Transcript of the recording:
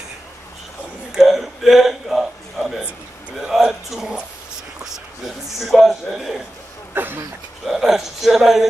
Munyika iri mudenga, amen, nevatumwa nezvisikwa zvedenga zvakachichema.